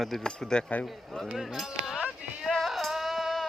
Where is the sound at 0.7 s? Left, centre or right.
Left.